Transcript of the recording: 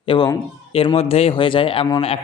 এবং এর মধ্যেই হয়ে যায় এমন এক।